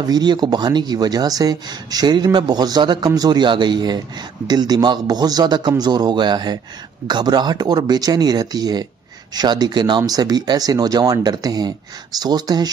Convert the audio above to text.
वीर्य को बहाने की वजह से शरीर में बहुत ज़्यादा कमज़ोरी आ गई है, दिल दिमाग बहुत ज़्यादा कमज़ोर हो गया है, घबराहट और बेचैनी रहती है। शादी के नाम से भी ऐसे नौजवान डरते हैं, सोचते हैं।